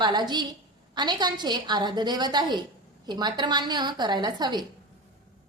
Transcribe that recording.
बालाजी अनेकांचे आराध्य दैवत आहे, हे मात्र मान्य करायलाच हवे.